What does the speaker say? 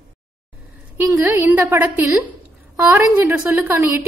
இங்கு இந்த படத்தில் ஆரஞ்சு என்ற சொல்லுக்கான எட்டி